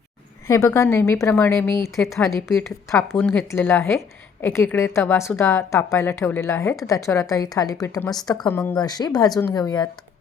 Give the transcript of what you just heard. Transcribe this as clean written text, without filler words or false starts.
हे बघा, नेहमीप्रमाणे मी इथे थालीपीठ थापून घेतलेलं आहे. एकीकडे तवासुद्धा तापायला ठेवलेला आहे, तर त्याच्यावर आता ही थालीपीठ मस्त खमंग अशी भाजून घेऊयात.